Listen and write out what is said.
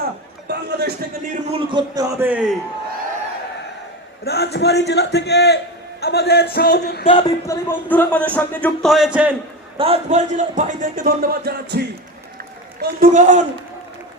বাংলাদেশ থেকে নির্মূল করতে হবে। রাজবাড়ী জেলা থেকে আমাদের সহযোদ্ধা বিপ্লবী বন্ধুরা আমাদের সঙ্গে যুক্ত হয়েছেন। রাজবাড়ী জেলার ভাইদেরকে ধন্যবাদ জানাচ্ছি। বন্ধুগণ।